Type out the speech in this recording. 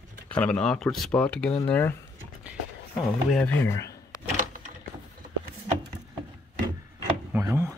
Kind of an awkward spot to get in there. Oh, what do we have here? Well,